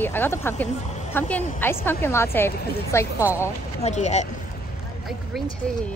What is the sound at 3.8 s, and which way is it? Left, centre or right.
Speech, left.